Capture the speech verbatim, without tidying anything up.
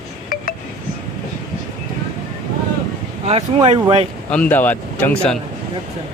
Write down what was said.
આ શું આવ્યું ભાઈ? અમદાવાદ જંકશન. જંકશન.